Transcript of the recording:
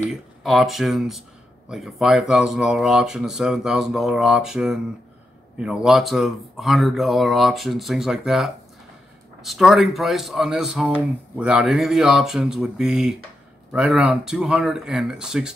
Options like a $5,000 option, a $7,000 option, you know, lots of $100 options, things like that. Starting price on this home without any of the options would be right around